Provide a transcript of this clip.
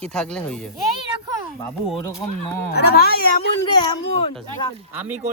কি থাকলে হয়ে যাবে। এইরকম। বাবু ওরকম নয়। আরে ভাই এমন রে এমন। আমি।